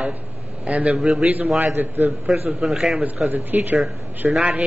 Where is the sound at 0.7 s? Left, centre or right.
Right.